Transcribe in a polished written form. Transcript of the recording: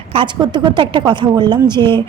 কাজ করতে করতে একটা কথা বললাম যে।